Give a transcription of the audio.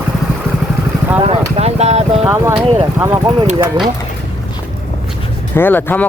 થામા હે, થામા કોમેડી લાગે હો. હે લા, થામા.